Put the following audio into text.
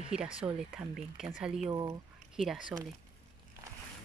Girasoles también, que han salido girasoles.